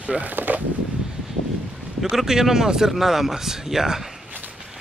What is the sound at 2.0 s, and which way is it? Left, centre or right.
Speech, centre.